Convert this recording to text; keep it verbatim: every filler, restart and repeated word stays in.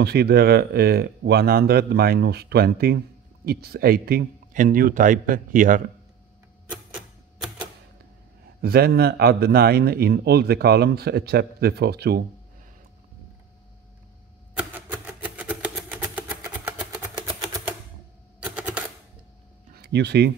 Consider uh, one hundred minus twenty, it's eighty, and you type here. Then add nine in all the columns except the first two. You see?